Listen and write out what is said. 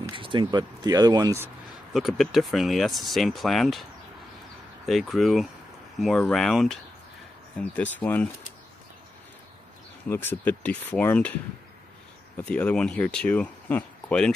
Interesting, but the other ones look a bit differently. That's the same plant. They grew more round, and this one looks a bit deformed, but the other one here too. Huh, quite interesting.